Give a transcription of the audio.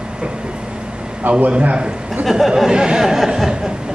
I wasn't happy.